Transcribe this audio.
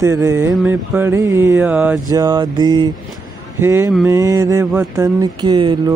खतरे में पड़ी आज़ादी, हे मेरे वतन के।